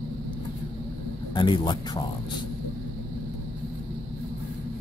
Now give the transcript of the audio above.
and electrons.